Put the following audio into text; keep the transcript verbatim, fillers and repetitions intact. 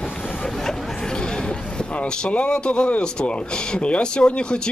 А, Шановне товариство, я сьогодні хотів.